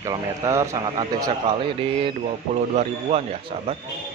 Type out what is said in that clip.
Kilometer, sangat antik sekali di 22 ribuan ya sahabat.